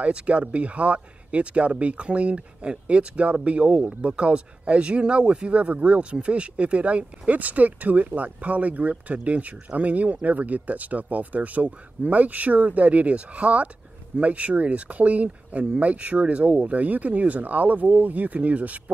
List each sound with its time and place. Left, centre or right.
0.0 s speech: right